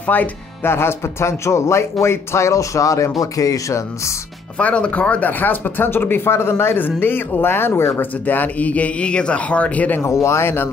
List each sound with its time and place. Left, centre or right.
0.0 s speech: left
0.7 s speech: left
4.6 s speech: centre
10.0 s speech: left